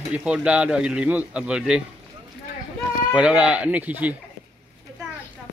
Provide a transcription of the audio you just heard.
ယဖိဒါဒီးယလံၤမုၣ်အ birthday ပှဲၤထီၣ်အနံၣ် 20.